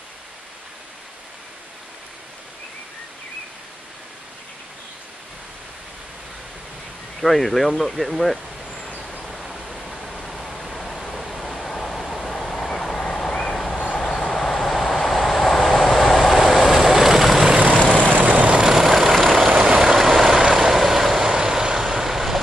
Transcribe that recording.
Strangely, I'm not getting wet.